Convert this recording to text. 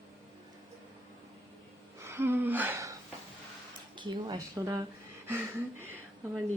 কেউ আসলো না। আমার।